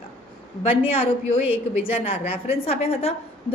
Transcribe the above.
બંને આરોપીઓએ એકબીજાના રેફરન્સ આપ્યા હતા.